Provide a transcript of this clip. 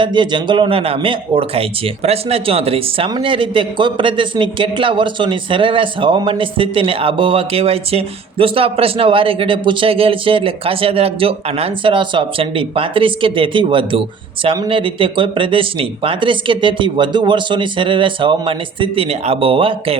જંગલોના નામે ઓળખાય છે. પ્રશ્ન 34, સામાન્ય રીતે કોઈ પ્રદેશની કેટલા વર્ષોની સરેરાશ હવામાનની સ્થિતિને આબોહવા કહેવાય છે? દોસ્તો, આ પ્રશ્ન વારે ઘડીએ પૂછાઈ ગયેલ છે, એટલે ખાસ યાદ રાખજો. આના આન્સર આવશે ઓપ્શન ડી, 35 કે તેથી વધુ. સામાન્ય રીતે કોઈ પ્રદેશની 35 કે તેથી વધુ વર્ષોની સરેરાશ હવામાનની સ્થિતિને આબોહવા કહેવાય.